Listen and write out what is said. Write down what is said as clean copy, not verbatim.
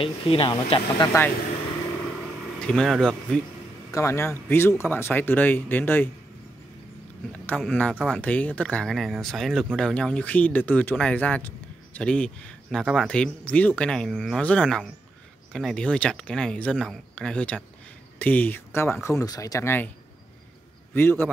Khi nào nó chặt nó căng tay thì mới là được. Các bạn nhá, ví dụ các bạn xoáy từ đây đến đây, là các bạn thấy tất cả cái này là xoáy lực nó đều nhau, nhưng khi từ chỗ này ra trở đi là các bạn thấy ví dụ cái này nó rất là nỏng, cái này thì hơi chặt, cái này rất nỏng, cái này hơi chặt, thì các bạn không được xoáy chặt ngay. Ví dụ các bạn.